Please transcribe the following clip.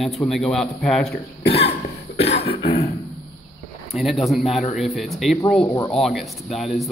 That's when they go out to pasture. And it doesn't matter if it's April or August. That is